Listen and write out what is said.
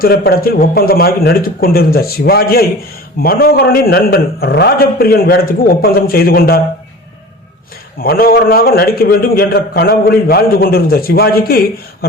திரைப்படத்தில் ஒப்பந்தமாகி நடித்துக் கொண்டிருந்த சிவாஜியை மனோகரனின் நண்பன் ராஜப்பிரியன் வேடத்துக்கு ஒப்பந்தம் செய்து கொண்டார். மனோகரனாக நடிக்க வேண்டும் என்ற கனவுகளில் வாழ்ந்து கொண்டிருந்த சிவாஜிக்கு